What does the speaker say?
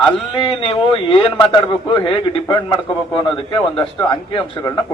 ಅಲ್ಲಿ ನೀವು ಏನ್ ಮಾತಾಡ್ಬೇಕು, ಹೇಗೆ ಡಿಪೆಂಡ್ ಮಾಡ್ಕೋಬೇಕು ಅನ್ನೋದಕ್ಕೆ ಒಂದಷ್ಟು ಅಂಕಿ ಅಂಶಗಳನ್ನ.